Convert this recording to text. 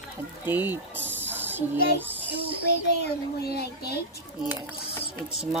Dates. Yes. Yes. It's